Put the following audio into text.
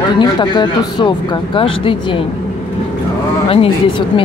У них такая тусовка каждый день. Они здесь вот.